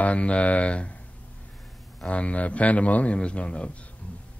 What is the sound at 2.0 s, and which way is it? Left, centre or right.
Speech, left.